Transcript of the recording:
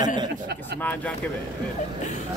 Che si mangia anche bene.